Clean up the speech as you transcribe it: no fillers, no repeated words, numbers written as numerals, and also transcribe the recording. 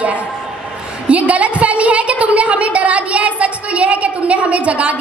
है। ये गलत फहमी है कि तुमने हमें डरा दिया है, सच तो ये है कि तुमने हमें जगा दिया।